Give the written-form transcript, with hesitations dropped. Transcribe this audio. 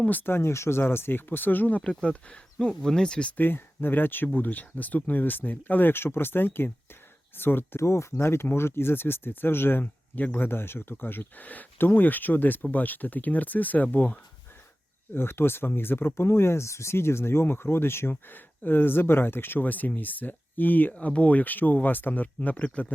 Стані, якщо зараз я їх посажу, наприклад, ну, вони цвісти навряд чи будуть наступної весни. Але якщо простенькі сорти, то навіть можуть і зацвісти. Це вже як вгадаєш, як то кажуть. Тому, якщо десь побачите такі нарциси, або хтось вам їх запропонує, з сусідів, знайомих, родичів, забирайте, якщо у вас є місце. І або якщо у вас там, наприклад,